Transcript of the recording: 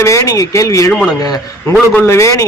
நீங்க கேள்வி எழும்பணுங்க. உங்களுக்குள்ளவே நீங்க.